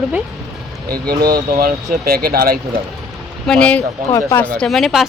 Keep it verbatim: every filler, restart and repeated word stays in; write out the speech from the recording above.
পড়বে? এগুলো তোমার হচ্ছে প্যাকেট আড়াইশো টাকা। মানে পাঁচটা, পঞ্চাশ টাকা। পাঁচটা, মানে পাঁচ।